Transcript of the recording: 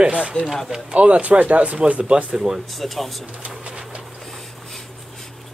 They didn't have that. Oh, that's right. That was the busted one. This is a Thompson.